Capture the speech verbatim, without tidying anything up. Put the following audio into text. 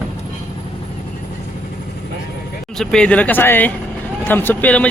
Thums Up पेय दिलं. कसं आहे थम्सअप पेलं म्हणजे?